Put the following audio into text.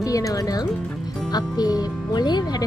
තියෙනවා නම් අපේ මොලේ වැඩ.